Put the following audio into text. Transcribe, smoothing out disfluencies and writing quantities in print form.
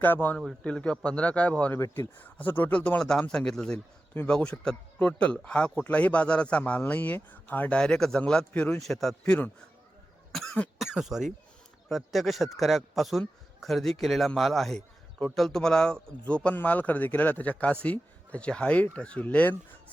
काय भावाने भेटतील किंवा 15 काय भावाने भेटतील, असं टोटल तुम्हाला दाम सांगितलं जाईल. तुम्ही बघू शकता, टोटल हा कुठलाही बाजाराचा माल नाही आहे. हा डायरेक्ट जंगलात फिरून, शेतात फिरून, सॉरी, प्रत्येक शेतकऱ्यापासून खरेदी केलेला माल आहे. टोटल तुम्हाला जो पण माल खरेदी केलेला आहे, त्याच्या कासी, त्याची हाईट, त्याची लेंथ.